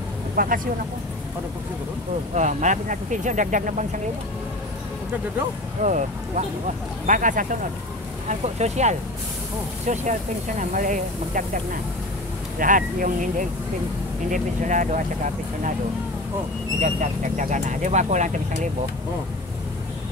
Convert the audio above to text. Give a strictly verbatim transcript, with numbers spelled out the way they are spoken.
Bakasyon ako. Ano pag siguro? Oh, oh, malapit na itong pensyon, dagdag na bang isang libo? Magdagdag daw? Oo, oh, wa, wa, baka sa sunod. Ang ko- social. Oh. Social pension na, mali, magdagdag na. Lahat yung hindi pin, hindi pensionado at saka pensionado, Oh. idagdag, dagdagan na. Di ba kulang sa isang libo? Oh.